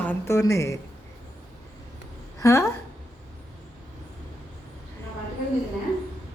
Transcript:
దాంతోనే. హా? నా వంటగది మీదనా?